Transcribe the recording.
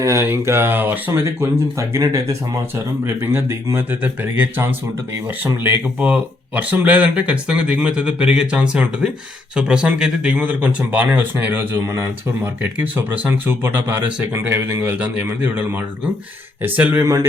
ఇంకా వర్షం అయితే కొంచెం తగ్గినట్టయితే సమాచారం. రేపు ఇంకా దిగుమతి అయితే పెరిగే ఛాన్స్ ఉంటుంది. ఈ వర్షం లేదంటే ఖచ్చితంగా దిగుమతి అయితే పెరిగే ఛాన్సే ఉంటుంది. సో ప్రస్తుతానికి అయితే దిగుమతులు కొంచెం బాగానే వచ్చినాయి ఈరోజు మన అనంతపూర్ మార్కెట్కి. సో ప్రస్తుతానికి super top RS secondary ఏ విధంగా వెళ్తుంది ఏమైంది వీడియోలో మాట్లాడుకుందాం. ఎస్ఎల్వి మండి.